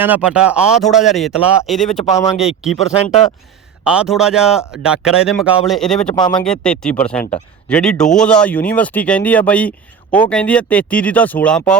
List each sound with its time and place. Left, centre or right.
0.0 s speech: centre
2.7 s speech: left
3.8 s speech: centre
6.1 s speech: centre
6.4 s speech: centre